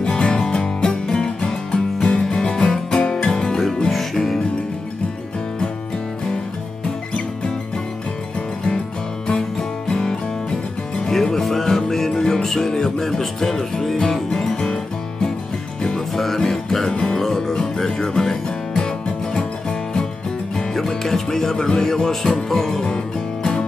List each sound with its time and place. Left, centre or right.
0.0 s music: left; by 4.4 s centre
9.3 s music: centre
15.9 s music: centre
20.5 s music: centre